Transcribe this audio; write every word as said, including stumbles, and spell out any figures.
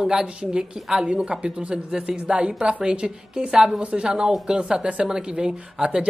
Mangá de Shingeki ali no capítulo cento e dezesseis, daí pra frente. Quem sabe você já não alcança até semana que vem, até dia